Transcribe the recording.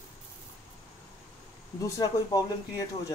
दूसरा कोई problem create हो जाए।